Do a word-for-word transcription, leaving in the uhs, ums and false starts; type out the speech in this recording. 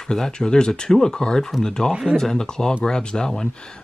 For that, Joe. There's a Tua card from the Dolphins, and the Claw grabs that one.